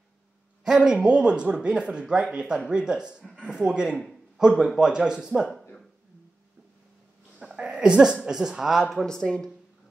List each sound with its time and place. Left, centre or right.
0.7 s speech: centre
7.3 s a sound: centre
8.2 s speech: centre
9.0 s speech: centre